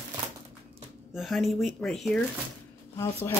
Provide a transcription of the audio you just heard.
The honey wheat right here. I also have